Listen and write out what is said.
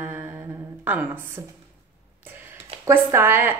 Ananas. Questa è